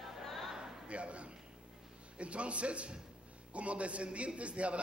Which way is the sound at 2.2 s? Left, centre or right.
Right.